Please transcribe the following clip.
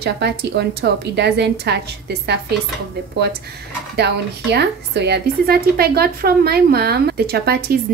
Chapati on top, it doesn't touch the surface of the pot down here. So yeah, this is a tip I got from my mom. The chapatis